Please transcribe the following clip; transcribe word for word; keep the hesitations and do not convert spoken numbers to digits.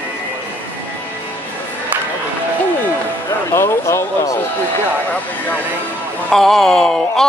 Oh, oh, oh. Oh, oh.